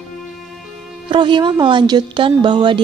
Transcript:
Rohimah melanjutkan bahwa di